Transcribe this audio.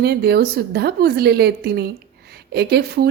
देवसुद्धा पूजलेले आहेत तिने. एक एक फूल.